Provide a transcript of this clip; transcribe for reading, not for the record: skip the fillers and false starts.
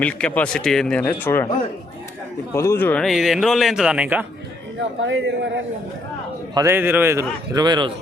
Milk capacity ఏంది అనేది చూడండి. ఈ పొదుగు చూడండి. ఇది ఎన్ని రోజులు ఏంటది అన్న ఇంకా? 15, 20 రోజులు. 15, 25, 20 రోజులు.